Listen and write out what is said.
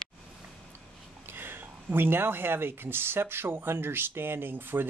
We now have a conceptual understanding for